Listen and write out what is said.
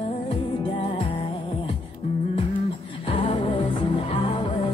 Die. Hours and hours.